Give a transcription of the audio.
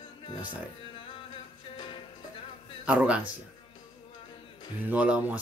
De Nazaret. Arrogancia. No la vamos a